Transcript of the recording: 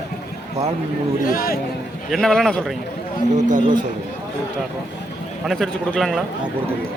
பால் 3 குடி. என்ன விலைண்ணா சொல்கிறீங்க? 66 ரூபா சொல்கிறேன். 66 ரூபா. அனுசரித்து கொடுக்கலாங்களா? ஆ, கொடுத்துடலாம்.